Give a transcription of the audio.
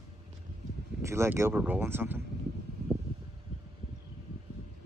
Did you let Gilbert roll in something?